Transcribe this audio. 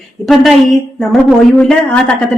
ഇപ്പൊ എന്തായി, നമ്മൾ പോയൂല, ആ തക്കത്തിൽ.